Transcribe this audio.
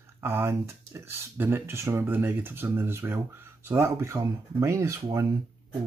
And it's the just remember the negatives in there as well. So that will become minus 1